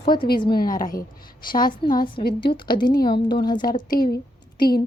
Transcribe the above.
मोफत वीज मिळणार आहे. शासनास विद्युत अधिनियम 2003.